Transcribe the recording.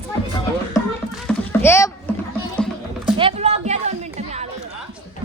ए ए, blog घ्या 2 मिनिटं, मी आलो.